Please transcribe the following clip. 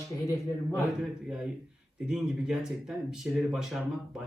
Hedeflerin var mı? Evet, yani dediğin gibi gerçekten bir şeyleri başarmak,